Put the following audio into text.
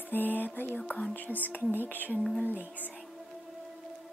There, but your conscious connection releasing.